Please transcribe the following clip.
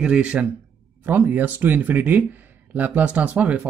Integration from s to infinity Laplace transform f.